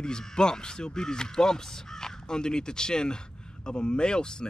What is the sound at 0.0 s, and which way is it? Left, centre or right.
Speech, left.